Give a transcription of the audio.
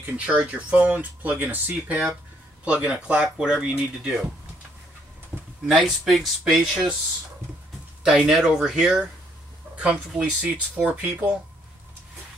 You can charge your phones, plug in a CPAP, plug in a clock, whatever you need to do. Nice big spacious dinette over here. Comfortably seats 4 people.